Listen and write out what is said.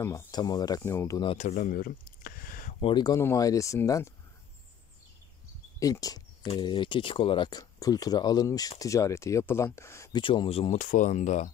Ama tam olarak ne olduğunu hatırlamıyorum. Origanum ailesinden ilk kekik olarak kültüre alınmış, ticareti yapılan, birçoğumuzun mutfağında